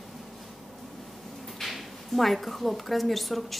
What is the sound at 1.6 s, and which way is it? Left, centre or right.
A woman's voice, centre.